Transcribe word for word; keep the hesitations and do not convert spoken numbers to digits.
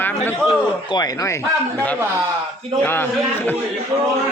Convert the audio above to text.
มันต้องกูก่อยหน่อยนะครับ อ่า